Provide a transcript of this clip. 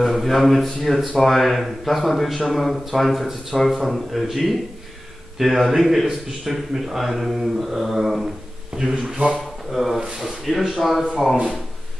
Wir haben jetzt hier zwei Plasmabildschirme, 42 Zoll von LG. Der linke ist bestückt mit einem Division Top aus Edelstahl, Form.